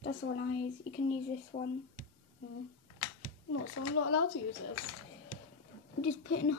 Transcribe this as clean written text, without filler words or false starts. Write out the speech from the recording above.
That's the one I use. You can use this one. Not so I'm not allowed to use this. Just put in.